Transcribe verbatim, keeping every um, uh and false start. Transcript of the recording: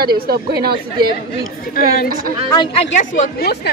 They will stop going out to their with friends. And, and, and guess what? Most times.